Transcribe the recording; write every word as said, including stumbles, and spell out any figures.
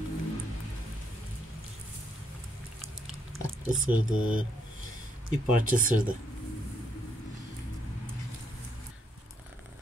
Isırdı. Bir parça ısırdı.